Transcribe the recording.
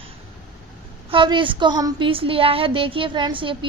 अब इसको हम पीस लिया है। देखिए फ्रेंड्स, ये।